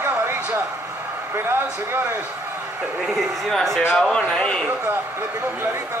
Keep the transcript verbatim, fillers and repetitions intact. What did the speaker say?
Amarilla. Penal, señores. Encima se va ahí. Le pegó clarita.